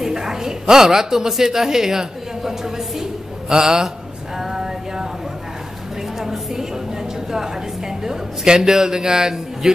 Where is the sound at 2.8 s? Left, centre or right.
Centre.